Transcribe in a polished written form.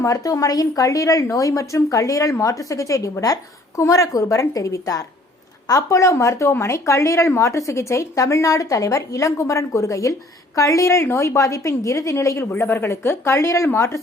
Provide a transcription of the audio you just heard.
மருத்துவமனையின் கல்லீரல் நோய் மற்றும் கல்லீரல் மாற்று சிகிச்சை நிபுணர் குமரகுருபரன் தெரிவித்தார். அப்போலோ மருத்துவமனை கல்லீரல் மாற்று சிகிச்சை தமிழ்நாடு தலைவர் இளங்குமரன் கூறுகையில், கல்லீரல் நோய் பாதிப்பின் இறுதி நிலையில் உள்ளவர்களுக்கு கல்லீரல் மாற்று